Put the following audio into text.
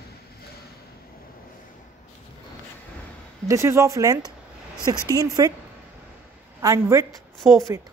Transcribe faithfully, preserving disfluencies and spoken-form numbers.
This is of length sixteen feet and width four feet.